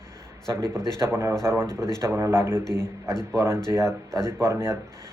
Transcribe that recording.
सगळी प्रतिष्ठा पणाला, सर्वांची प्रतिष्ठा पणाला लागली होती. अजित पवारांनी यात.